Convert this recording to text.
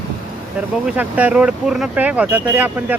तर बघू शकता, रोड पूर्ण पॅक होता तरी आपण.